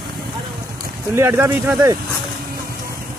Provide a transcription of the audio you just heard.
चलिए हट जा बीच में से।